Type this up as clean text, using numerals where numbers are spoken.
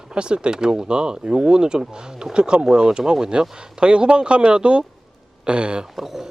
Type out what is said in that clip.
했을 때 이거구나. 요거는 좀 독특한 모양을 좀 하고 있네요. 당연히 후방 카메라도 예.